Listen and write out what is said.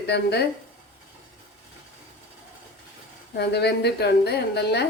അത് വെന്തിട്ടുണ്ട്. ഉണ്ടല്ലേ.